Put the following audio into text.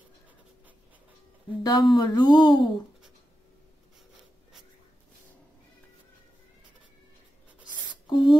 डमरू। स्कूल।